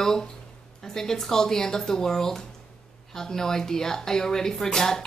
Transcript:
I think it's called The End of the World. Have no idea. I already forgot.